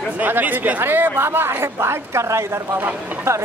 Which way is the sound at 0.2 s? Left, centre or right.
Right.